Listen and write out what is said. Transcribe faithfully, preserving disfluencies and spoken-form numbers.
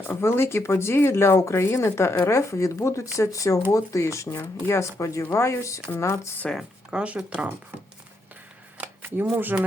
Великі події для України та Р Ф відбудуться цього тижня. Я сподіваюсь на це, каже Трамп. Йому вже не